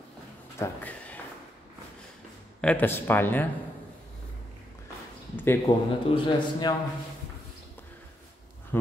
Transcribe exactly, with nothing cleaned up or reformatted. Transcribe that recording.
Так. Это спальня. Две комнаты уже снял.